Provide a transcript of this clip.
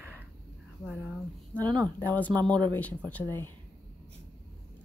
But I don't know. That was my motivation for today.